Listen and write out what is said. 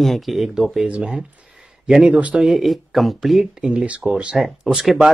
है कि एक दो पेज में है। यानी दोस्तों ये एक complete English course है। उसके बाद।